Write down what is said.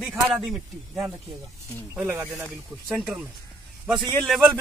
खाद आधी मिट्टी, ध्यान रखिएगा, वही लगा देना बिल्कुल सेंटर में। बस ये लेवल।